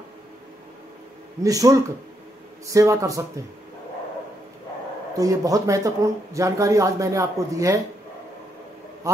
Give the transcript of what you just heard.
निःशुल्क सेवा कर सकते हैं। तो ये बहुत महत्वपूर्ण जानकारी आज मैंने आपको दी है।